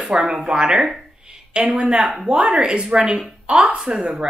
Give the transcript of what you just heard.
Form of water. And when that water is running off of the